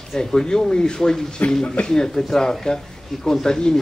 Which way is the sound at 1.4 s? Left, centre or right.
Left.